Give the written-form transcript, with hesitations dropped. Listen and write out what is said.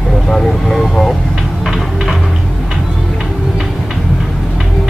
អត់មានភ្លើងផង។